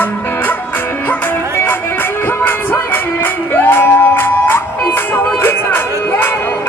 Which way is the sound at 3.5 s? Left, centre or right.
Left.